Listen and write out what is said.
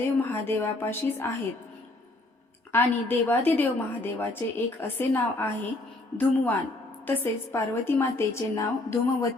महादेवापाशीच आहेत. आणि देवाधिदेव महादेवाचे एक असे नाव आहे धुमवान. तसेच पार्वती मातेचे नाव धूमवती.